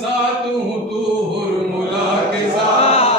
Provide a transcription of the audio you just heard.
साथ हूँ तू हुरमुला के साथ।